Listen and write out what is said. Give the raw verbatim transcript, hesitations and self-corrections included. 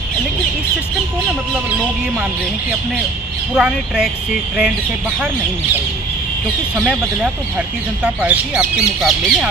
लेकिन इस सिस्टम को ना मतलब लोग ये मान रहे हैं कि अपने पुराने ट्रैक से, ट्रेंड से बाहर नहीं निकल रही, क्योंकि समय बदला तो भारतीय जनता पार्टी आपके मुकाबले में।